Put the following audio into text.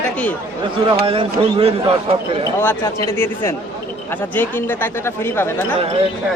এটা কি? ও আচ্ছা, ছেড়ে দিয়ে দিছেন। আচ্ছা, যে কিনবে তাই তো এটা ফ্রি পাবে, তাই না?